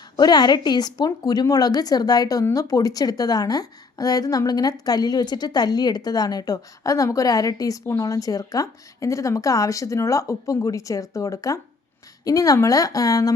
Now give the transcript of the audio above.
ഒരു അര ടീസ്പൂൺ കുരുമുളക് ചെറുതായിട്ടൊന്ന് പൊടിച്ചെടുത്തതാണ്. അതായത് നമ്മളിങ്ങനെ കല്ലിൽ വെച്ചിട്ട് തല്ലിയെടുത്തതാണ് കേട്ടോ. അത് നമുക്കൊരു അര ടീസ്പൂണോളം ചേർക്കാം. എന്നിട്ട് നമുക്ക് ആവശ്യത്തിനുള്ള ഉപ്പും കൂടി ചേർത്ത് കൊടുക്കാം. ഇനി നമ്മൾ